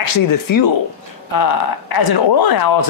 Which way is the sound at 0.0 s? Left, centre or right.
Left.